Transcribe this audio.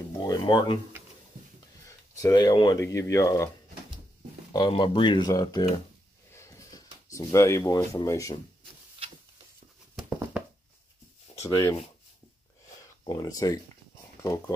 Boy Martin. Today I wanted to give y'all, all my breeders out there, some valuable information. Today I'm going to take Coco.